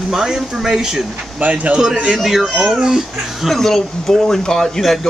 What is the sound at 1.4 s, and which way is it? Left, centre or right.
Speech, right.